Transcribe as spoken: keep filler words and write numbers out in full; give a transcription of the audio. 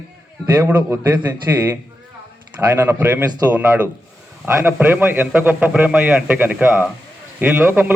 దేవుడు ఉద్దేశించి ఆయనను ప్రేమిస్తూ ఉన్నాడు. ఆయన ప్రేమ ఎంత గొప్ప ప్రేమ అంటే కనుక ఈ లోకంలో.